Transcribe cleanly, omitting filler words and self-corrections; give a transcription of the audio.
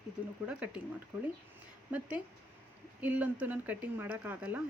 ಇದನ್ನು ಕೂಡ ಕಟ್ಟಿಂಗ್ ಮಾಡ್ಕೊಳ್ಳಿ. ಮತ್ತು ಇಲ್ಲಂತೂ ನಾನು ಕಟ್ಟಿಂಗ್ ಮಾಡೋಕ್ಕಾಗಲ್ಲ.